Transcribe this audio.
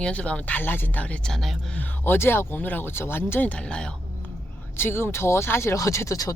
연습하면 달라진다 그랬잖아요. 어제하고 오늘하고 진짜 완전히 달라요. 지금 저 사실 어제도 저.